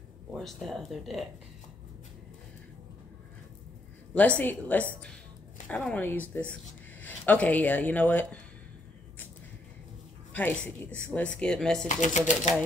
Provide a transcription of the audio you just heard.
Where's that other deck? Let's see. I don't want to use this. Okay, yeah, you know what? Pisces. Let's get messages of advice.